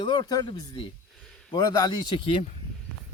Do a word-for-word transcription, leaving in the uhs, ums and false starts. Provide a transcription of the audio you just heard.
Örterdi bizi değil. Bu arada Ali'yi çekeyim.